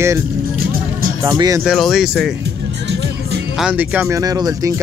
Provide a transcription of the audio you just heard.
También te lo dice Andy Camionero del Team.